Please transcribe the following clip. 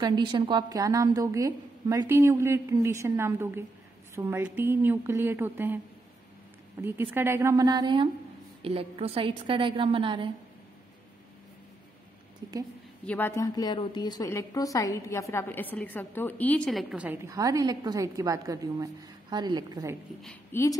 Condition को आप क्या नाम दोगे? Multi nucleate condition नाम दोगे। सो मल्टी न्यूक्लिएट होते हैं। और ये किसका डायग्राम बना रहे हैं हम? इलेक्ट्रोसाइट्स का डायग्राम बना रहे हैं, ठीक है। ये बात यहाँ क्लियर होती है। सो इलेक्ट्रोसाइट, या फिर आप ऐसे लिख सकते हो ईच इलेक्ट्रोसाइट, हर इलेक्ट्रोसाइट की बात कर रही हूं मैं, हर इलेक्ट्रोसाइट की। ईच।